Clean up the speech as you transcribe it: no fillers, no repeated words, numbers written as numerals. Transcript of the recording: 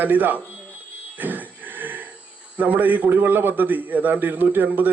അനിത, നമ്മുടെ ഈ കുടിവെള്ള പദ്ധതി ഏതാണ്ട് 250